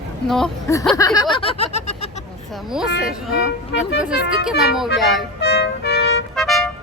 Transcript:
Ну. Це мусиш, ну. Я тебе вже скільки намовляю.